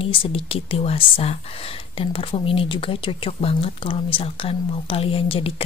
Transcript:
Sedikit dewasa. Dan parfum ini juga cocok banget kalau misalkan mau kalian jadikan.